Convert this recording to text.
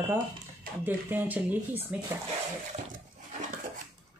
का। अब देखते हैं चलिए कि इसमें क्या क्या है।